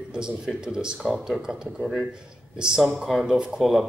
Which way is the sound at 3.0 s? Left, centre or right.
Centre.